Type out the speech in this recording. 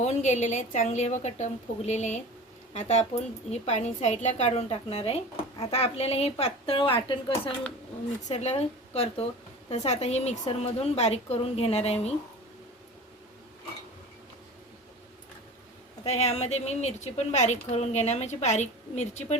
होऊन गेलेले आहेत चांगले बघा, टम फुगलेले आहेत. आता आपण हे पाणी साईडला काढून टाकणार आहे. आता आपल्याला हे पातळ वाटण कसं मिक्सरला करतो तसं आता हे मिक्सरमधून बारीक करून घेणार आहे मी. आता ह्यामध्ये मी मिरची पण बारीक करून घेणार, म्हणजे बारीक मिरची पण.